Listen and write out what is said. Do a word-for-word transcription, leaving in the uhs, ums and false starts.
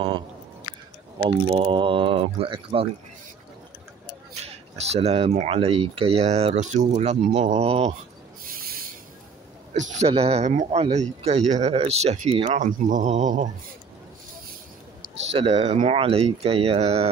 Wallahu akbar. Assalamu alayka ya Rasulullah. Assalamu alayka ya Syafi'allah. Assalamu alayka ya.